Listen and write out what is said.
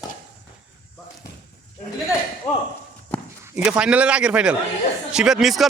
ইগে ফাইনালের আগের final. শিবেত miss কর।